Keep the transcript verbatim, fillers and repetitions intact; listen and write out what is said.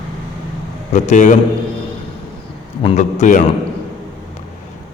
പ്രത്യേകം ഉണർത്തുകയാണ്.